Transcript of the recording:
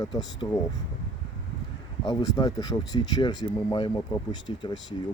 Катастрофа. А ви знаєте, що в цій черзі ми маємо пропустити Росію.